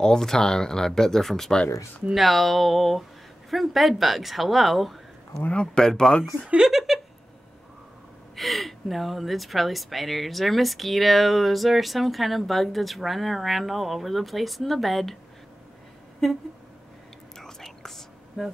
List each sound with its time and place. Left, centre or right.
0.0 s speech: centre
5.4 s speech: left
5.8 s speech: centre
6.5 s speech: centre
8.4 s speech: centre
17.4 s whispering: centre
18.4 s speech: centre